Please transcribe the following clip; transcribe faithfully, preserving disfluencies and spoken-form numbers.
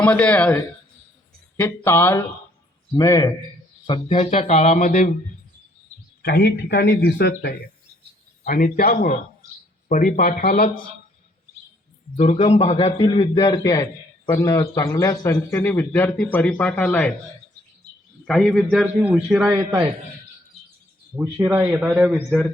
मध्ये आहे हे ताळमेळ सध्याच्या काळामध्ये काही ठिकाणी दिसत नाही आणि त्यामुळं परिपाठालाच दुर्गम भागातील विद्यार्थी आहेत, पण चांगल्या संख्येने विद्यार्थी परिपाठाला आहेत. काही विद्यार्थी उशिरा येत आहेत. उशिरा येणाऱ्या विद्यार्थी.